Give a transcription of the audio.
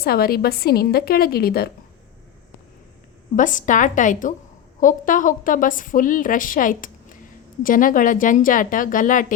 ಸವಾರಿ ಬಸ್ಸಿನಿಂದ ಕೆಳಗಿಳಿದರು. Bus start ಆಯಿತು. ಹೋಗ್ತಾ ಹೋಗ್ತಾ bus full rush ಆಯಿತು. ಜನಗಳ ಜಂಜಾಟ, ಗಲಾಟೆ.